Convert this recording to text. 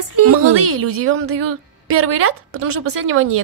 Молодые люди, я вам даю первый ряд, потому что последнего нет.